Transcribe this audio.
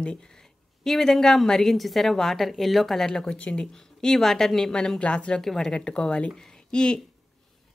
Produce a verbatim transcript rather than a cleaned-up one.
ఈ విధంగా మరిగించేసారా, water yellow కలర్లోకి వచ్చింది. ఈ వాటర్ని మనం గ్లాసులోకి వడగట్టుకోవాలి. ఈ